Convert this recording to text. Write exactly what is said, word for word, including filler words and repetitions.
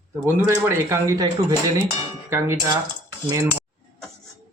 তো বন্ধুরা, এবার একাঙ্গিটা একটু ভেজে নিই। একাঙ্গিটা মেন।